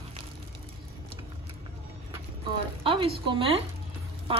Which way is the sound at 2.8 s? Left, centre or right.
Centre.